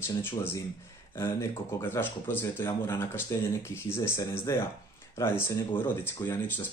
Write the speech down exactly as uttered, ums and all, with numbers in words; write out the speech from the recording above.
Neću ulazim, neko koga Draško proziva, to ja moram na krštenje nekih iz S N S D-a, radi se o njegovoj rodici koju ja neću da